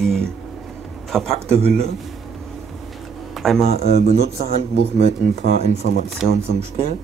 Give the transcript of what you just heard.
Die verpackte Hülle. Einmal Benutzerhandbuch mit ein paar Informationen zum Spiel.